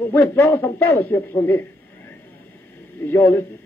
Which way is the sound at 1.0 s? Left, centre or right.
Left.